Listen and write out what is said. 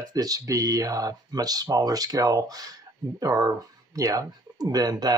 It should be much smaller scale, or yeah, than that.